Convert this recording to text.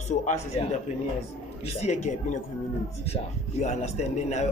So us as entrepreneurs, you see a gap in a community. You understand? Then I